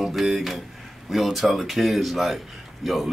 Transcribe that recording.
Big, and we don't tell the kids like, yo,